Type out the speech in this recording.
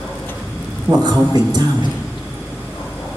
ว่าเขาเป็นเจ้า